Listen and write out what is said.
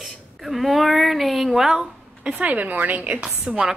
Good morning. Well, it's not even morning. It's 1